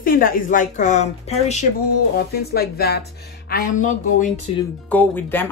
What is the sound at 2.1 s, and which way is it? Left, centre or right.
Speech, left.